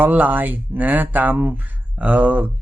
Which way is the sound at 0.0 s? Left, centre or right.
Right.